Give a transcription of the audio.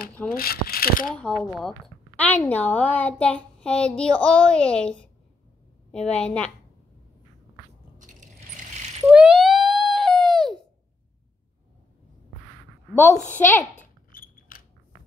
Thomas to the homework. I know that the always. Right now. Bullshit!